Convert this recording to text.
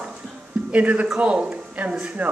Into the cold and the snow.